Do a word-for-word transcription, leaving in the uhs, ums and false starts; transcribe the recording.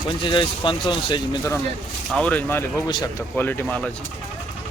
पंचेचाळीस पंचावन्न साईज मित्रांनो, आवरेज माल आहे, बघू शकता क्वालिटी मालाची.